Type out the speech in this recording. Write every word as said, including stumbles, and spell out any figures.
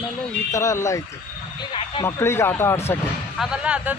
ಆಮೇಲೆ ಈ ಥರ ಎಲ್ಲ ಐತಿ ಮಕ್ಕಳಿಗೆ ಆಟ ಆಡ್ಸೋಕ್ಕೆ. ಅವೆಲ್ಲ.